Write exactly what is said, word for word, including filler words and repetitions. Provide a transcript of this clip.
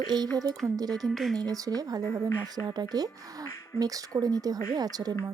এইভাবে খুন্তিটা কিন্তু নেড়ে চেড়ে ভালোভাবে মশলাটাকে মিক্সড করে নিতে হবে আচারের মধ্যে।